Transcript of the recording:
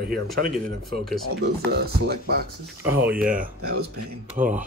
Right here, I'm trying to get it in focus. All those select boxes. Oh, yeah. That was pain. Oh.